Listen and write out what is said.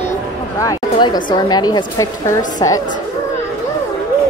All right, at the Lego store, Maddie has picked her set.